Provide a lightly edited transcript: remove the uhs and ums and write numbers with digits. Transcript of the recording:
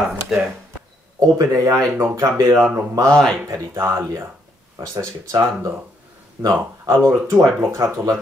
OpenAI non cambieranno mai per l'Italia. Ma stai scherzando? No. Allora tu hai bloccato la